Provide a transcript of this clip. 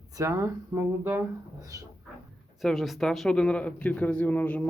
Ця молода, ця вже старша, кілька разів вона вже.